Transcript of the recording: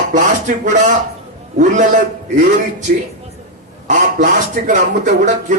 Plastic కూడా ఊళ్ళలో ఏరిచ్చి ఆ ప్లాస్టిక్ అమ్మితే కూడా కిలో.